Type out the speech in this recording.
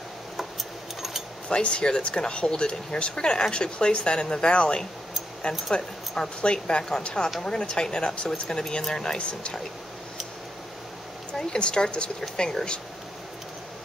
Vise here that's going to hold it in here. So we're going to actually place that in the valley and put our plate back on top, and we're going to tighten it up so it's going to be in there nice and tight. Now you can start this with your fingers.